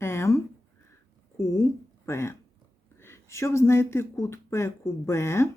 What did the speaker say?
МQP. Щоб знайти кут PQB,